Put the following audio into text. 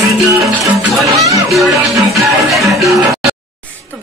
तो।